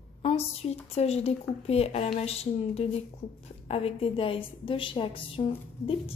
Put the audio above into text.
Ensuite, j'ai découpé à la machine de découpe avec des dies de chez Action des petits.